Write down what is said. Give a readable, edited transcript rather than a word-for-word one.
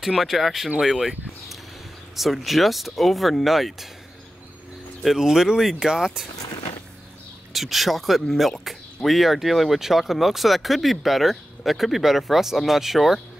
Too much action lately. So just overnight, it literally got to chocolate milk. We are dealing with chocolate milk, so that could be better. That could be better for us, I'm not sure.